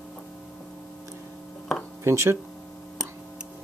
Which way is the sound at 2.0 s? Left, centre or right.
Right.